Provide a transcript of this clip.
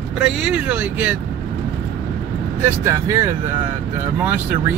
But I usually get this stuff here, the Monster.